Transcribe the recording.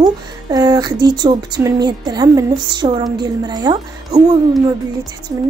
خديته ب 800 درهم من نفس ال showroom ديال المراية، هو ال meuble اللي تحت منه.